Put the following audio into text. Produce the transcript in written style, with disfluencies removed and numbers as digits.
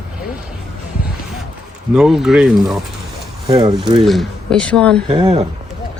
No green though. Here, green. Which one? Here.